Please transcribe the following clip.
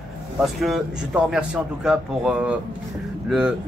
Parce que je te remercie en tout cas pour le.